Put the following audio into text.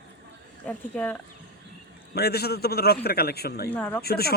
এর থেকে মানে এদের সাথে তোমাদের রক্তের কালেকশন নাই? না, রক্তের। শুধু।